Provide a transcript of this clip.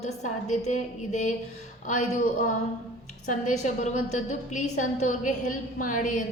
ಸಾಧ್ಯತೆ ಇದೆ. ಇದು ಸಂದೇಶ ಬರುವಂಥದ್ದು. ಪ್ಲೀಸ್ ಅಂಥವ್ರಿಗೆ ಹೆಲ್ಪ್ ಮಾಡಿ.